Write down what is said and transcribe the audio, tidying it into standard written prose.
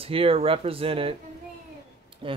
Here represented.